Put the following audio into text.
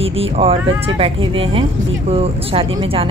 दीदी और बच्चे बैठे हुए हैं, दी को शादी में जाना।